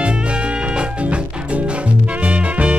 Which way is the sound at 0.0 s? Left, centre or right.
Right.